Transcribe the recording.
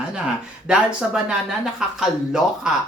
Dahil sa banana, nakakaloka.